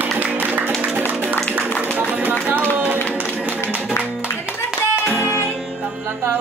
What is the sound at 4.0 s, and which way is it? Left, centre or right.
Music, right.